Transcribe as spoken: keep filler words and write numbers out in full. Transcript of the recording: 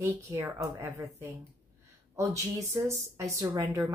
Take care of everything. O Jesus, I surrender.